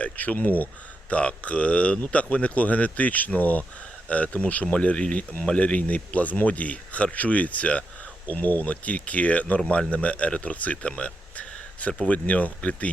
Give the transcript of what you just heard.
Чому так? Ну, так виникло генетично, тому що малярійний плазмодій харчується умовно тільки нормальними еритроцитами. Серповидно-клітинні.